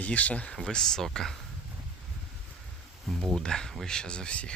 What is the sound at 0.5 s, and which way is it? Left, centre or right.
Speech, centre.